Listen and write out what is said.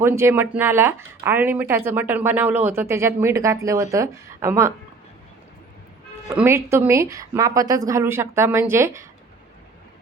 आपण जे मटणाला आळणी मिठाचं मटण बनवलं होतं त्याच्यात मीठ घातलं होतं. मग मीठ तुम्ही मापातच घालू शकता, म्हणजे.